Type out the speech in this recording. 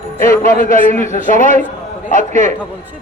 এই প্রফেসর ইউনূসের সবাই আজকে।